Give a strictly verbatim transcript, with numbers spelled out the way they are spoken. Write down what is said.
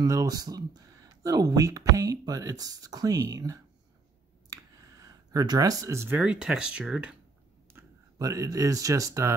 Little, little weak paint, but it's clean. Her dress is very textured, but it is just uh,